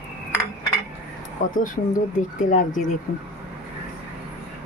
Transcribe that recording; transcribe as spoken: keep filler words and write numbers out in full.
কত সুন্দর দেখতে লাগছে দেখুন।